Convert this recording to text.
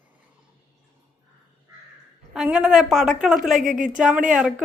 അങ്ങനെ ദേ പടക്കളത്തിലേക്ക് കിച്ചാമണി ഇറക്കും.